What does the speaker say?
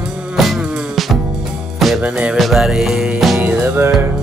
Flipping everybody the bird.